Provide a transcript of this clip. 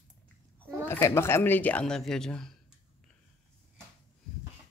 Oké, mag Emily die andere weer doen?